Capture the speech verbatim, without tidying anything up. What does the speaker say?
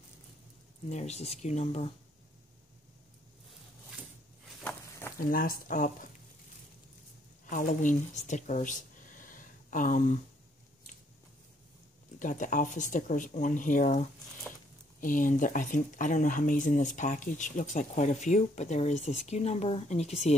And there's the S K U number. And last up, Halloween stickers. Um, got the alpha stickers on here. And there, I think, I don't know how many's in this package. Looks like quite a few, but there is the S K U number, and you can see